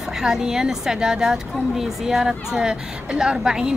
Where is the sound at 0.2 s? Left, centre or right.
Centre.